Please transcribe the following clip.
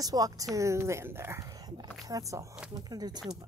Just walk to the end there and back. That's all. I'm not going to do too much.